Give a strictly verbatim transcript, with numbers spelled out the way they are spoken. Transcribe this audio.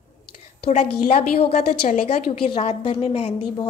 थोड़ा गीला भी होगा तो चलेगा, क्योंकि रात भर में मेहंदी बहुत।